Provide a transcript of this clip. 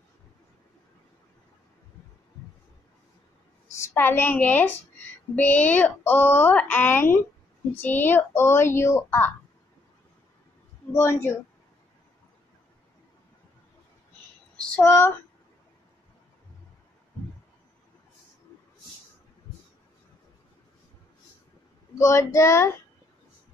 Spelling is Bonjour. Bonjour. So, good.